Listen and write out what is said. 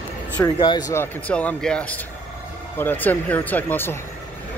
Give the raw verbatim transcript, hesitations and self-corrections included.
I'm sure you guys uh, can tell I'm gassed, but uh, Tim here with Tech Muscle.